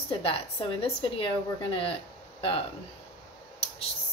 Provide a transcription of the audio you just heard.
Did that. So in this video, we're going to